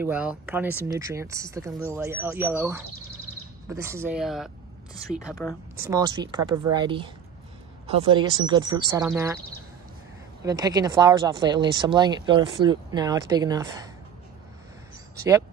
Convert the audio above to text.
Well, probably need some nutrients. It's looking a little yellow. But this is a sweet pepper, small sweet pepper variety. Hopefully to get some good fruit set on that. I've been picking the flowers off lately, so I'm letting it go to fruit now. It's big enough. So yep.